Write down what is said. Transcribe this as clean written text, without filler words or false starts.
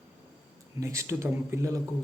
Next తమ పిల్లలకు.